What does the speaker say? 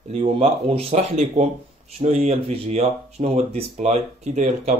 اليوم ونشرح لكم شنو هي ال VGA، شنو هو ال display، كي داير.